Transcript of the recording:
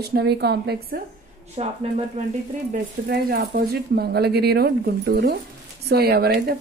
Vaishnavi complex, shop number 23, best price, opposite Mangalagiri road, Guntur. So ఎవరైతే